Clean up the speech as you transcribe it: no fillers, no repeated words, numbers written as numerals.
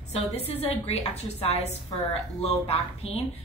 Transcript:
So this is a great exercise for low back pain.